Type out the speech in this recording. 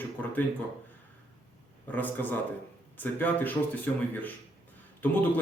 Коротенько розказати. Це 5, 6, 7 вірш. Тому.